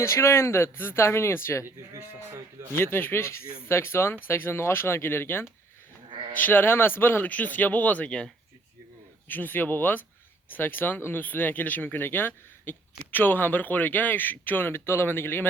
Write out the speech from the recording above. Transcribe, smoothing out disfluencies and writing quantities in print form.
Necha kilo endi sizni taxminingizcha? 75-80 kilo. 75, 80, 80 dan oshiq ham kelar ekan. Tishlari hammasi bir xil, uchinchisiga bo'g'oz ekan. Uchinchisiga bo'g'oz. 80 uni ustidan ham kelishi mumkin ekan. Uchovi ham bir qo'l ekan. Uchovini bitta olaman deganlarga.